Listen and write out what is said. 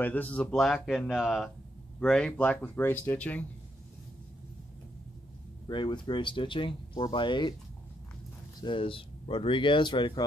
This is a black and gray, black with gray stitching. Gray with gray stitching, 4x8. It says Rodriguez right across.